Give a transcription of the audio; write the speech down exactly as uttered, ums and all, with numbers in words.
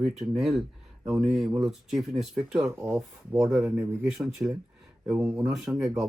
Nail, উনি মূলত Chief Inspector of Border and Immigration ছিলেন এবং ওনার সঙ্গে।